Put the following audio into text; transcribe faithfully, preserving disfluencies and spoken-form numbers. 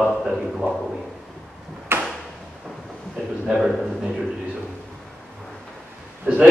That he would walk away. It was never in his nature to do so. His